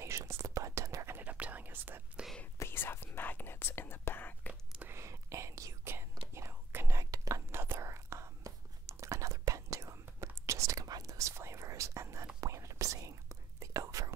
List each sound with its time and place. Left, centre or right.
0.0 s whispering: right
1.2 s whispering: centre
2.6 s whispering: left
4.9 s whispering: right